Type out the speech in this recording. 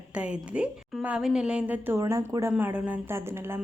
ಇದ್ವಿ. ಮಾವಿನ ಎಲೆಯಿಂದ ತೋರಣ ಕೂಡ ಮಾಡೋಣ ಅಂತ ಅದನ್ನೆಲ್ಲ.